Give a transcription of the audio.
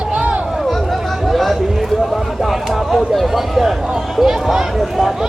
เรือดีเรือดังจากนาโพใหญ่วัดแจ้งโดยความเมตตาก